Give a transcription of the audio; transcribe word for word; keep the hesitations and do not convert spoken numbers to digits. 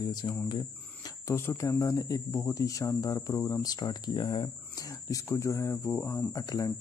से होंगे। दोस्तों, कनाडा ने एक बहुत ही शानदार प्रोग्राम स्टार्ट किया है, जिसको जो है वो हम अटलांटिक।